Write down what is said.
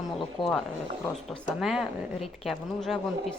Молоко просто саме рідке, воно вже вон.